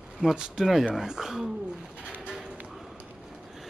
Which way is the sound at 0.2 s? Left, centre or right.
Right.